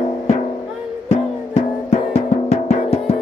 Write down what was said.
(no speech)